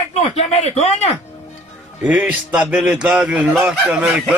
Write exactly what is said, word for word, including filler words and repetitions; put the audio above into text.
Norte-americana? Estabilidade norte-americana.